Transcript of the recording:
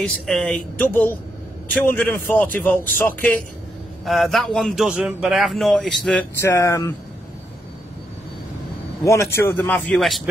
Is a double 240 volt socket. That one doesn't, but I have noticed that one or two of them have USB.